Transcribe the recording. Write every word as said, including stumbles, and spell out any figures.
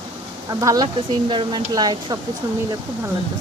আর ভালো লাগতেছে, environment, light সবকিছু মিলে খুব ভালো লাগতেছে।